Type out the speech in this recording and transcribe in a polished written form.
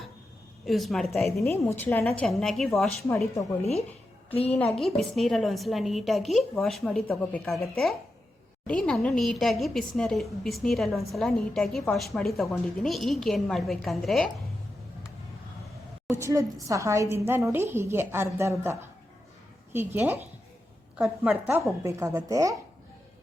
Use ಮಾಡ್ತಾಯಿದ್ದೀನಿ. ಮುಚ್ಚಳನ ಚೆನ್ನಾಗಿ wash ಮಾಡಿ ತೊಗೊಳ್ಳಿ. ಕ್ಲೀನಾಗಿ ಬಿಸಿನೀರಲ್ಲಿ ಒಂದ್ಸಲ ನೀಟಾಗಿ ವಾಶ್ ಮಾಡಿ ತೊಗೋಬೇಕಾಗತ್ತೆ. ನೋಡಿ, ನಾನು ನೀಟಾಗಿ ಬಿಸಿನೀರಲ್ಲಿ ಒಂದ್ಸಲ ನೀಟಾಗಿ ವಾಶ್ ಮಾಡಿ ತೊಗೊಂಡಿದ್ದೀನಿ. ಈಗ ಏನು ಮಾಡಬೇಕಂದ್ರೆ, ಮುಚ್ಚಳದ ಸಹಾಯದಿಂದ ನೋಡಿ, ಹೀಗೆ ಅರ್ಧ ಅರ್ಧ ಹೀಗೆ ಕಟ್ ಮಾಡ್ತಾ ಹೋಗಬೇಕಾಗತ್ತೆ.